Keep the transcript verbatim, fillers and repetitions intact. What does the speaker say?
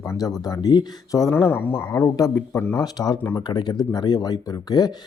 பஞ்சாபை தாண்டி. ஸோ அதனால் நம்ம ஆல் அவுட்டாக பிட் பண்ணால் ஸ்டார்க் நமக்கு கிடைக்கிறதுக்கு நிறைய வாய்ப்பு இருக்குது.